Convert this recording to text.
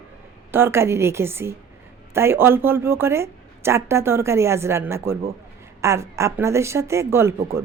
তরকারি রেখেছি। তাই অল্প অল্প করে 4টা তরকারি আজ রান্না করব আর আপনাদের সাথে গল্প করব।